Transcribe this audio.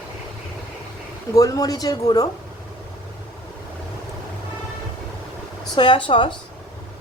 গোলমরিচের গুঁড়ো, soya sauce.